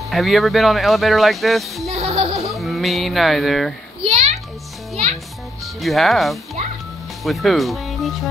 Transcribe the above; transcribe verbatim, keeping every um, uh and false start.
Have you ever been on an elevator like this? No. Me neither. Yeah. Yeah. You have? Yeah. With who?